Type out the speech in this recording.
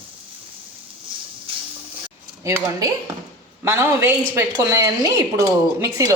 ఇదిగోండి, మనం వేయించి పెట్టుకున్నవన్నీ ఇప్పుడు మిక్సీలో.